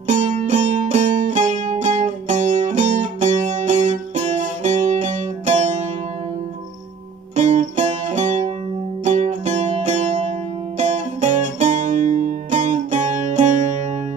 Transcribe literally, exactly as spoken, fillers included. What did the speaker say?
(no speech)